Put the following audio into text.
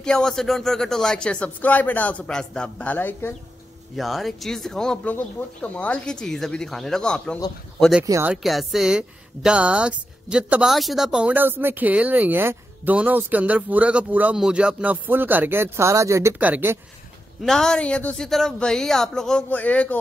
किया हुआ, so don't forget to like, share, subscribe and also press the bell icon। यार एक चीज दिखाऊं आप लोगों को, बहुत कमाल की चीज अभी दिखाने लगा आप लोगों को। और देखें यार कैसे डक्स जो तबाहशुदा पाउंड है उसमें खेल रही हैं दोनों, उसके अंदर पूरा का पूरा मुझे अपना फुल करके सारा जो डिप करके नहा रही है। दूसरी तरफ भाई आप लोगों को एक।